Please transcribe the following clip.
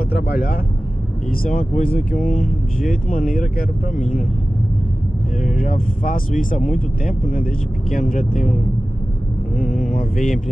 Trabalhar. Isso é uma coisa que eu, de jeito maneira, quero pra mim, né? Eu já faço isso há muito tempo, né? Desde pequeno já tenho uma veia.